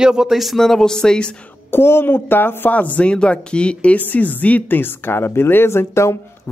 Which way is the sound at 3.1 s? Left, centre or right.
Centre.